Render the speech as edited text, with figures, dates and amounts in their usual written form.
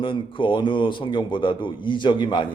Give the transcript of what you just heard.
그 어느 성경보다도 이적이 많이.